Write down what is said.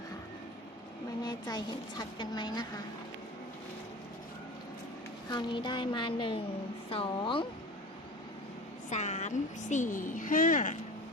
ไม่แน่ใจเห็นชัดกันไหมนะคะ คราวนี้ได้มา1 2 3 4 5